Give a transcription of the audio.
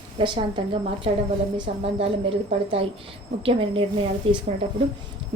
ప్రశాంతంగా మాట్లాడడం వల్ల మీ సంబంధాలు మెరుగుపడతాయి. ముఖ్యమైన నిర్ణయాలు తీసుకునేటప్పుడు.